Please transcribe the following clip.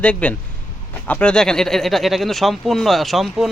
দেখবেন, আপনারা দেখেন, এটা এটা এটা কিন্তু সম্পূর্ণ সম্পূর্ণ।